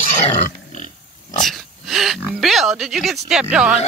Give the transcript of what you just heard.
Bill, did you get stepped on?